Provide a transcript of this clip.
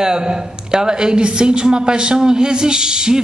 Ele sente uma paixão irresistível.